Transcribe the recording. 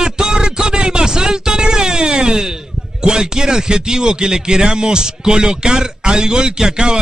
Turco del más alto nivel. Cualquier adjetivo que le queramos colocar al gol que acaba